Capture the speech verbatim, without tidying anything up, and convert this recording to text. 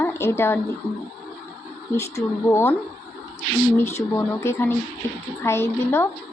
এটা মিষ্টুর বোন, মিষ্টুর বোন ওকে এখানে একটু খাইয়ে দিল।